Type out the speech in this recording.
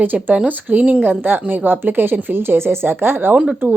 చెప్పాను, స్క్రీనింగ్ అంతా మీకు అప్లికేషన్ ఫిల్ చేసేసాక రౌండ్ 2.